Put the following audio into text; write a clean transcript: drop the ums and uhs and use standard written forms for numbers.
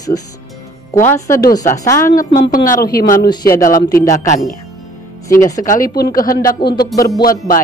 Yesus, kuasa dosa sangat mempengaruhi manusia dalam tindakannya, sehingga sekalipun kehendak untuk berbuat baik